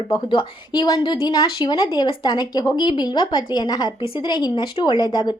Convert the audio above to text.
ಬಹುದು. ಈ ಒಂದು ದಿನ ಶಿವನ ದೇವಸ್ಥಾನಕ್ಕೆ ಹೋಗಿ ಬಿಲ್ವ ಪತ್ರೆಯನ್ನು ಅರ್ಪಿಸಿದರೆ ಇನ್ನಷ್ಟು ಒಳ್ಳೆಯದಾಗುತ್ತೆ.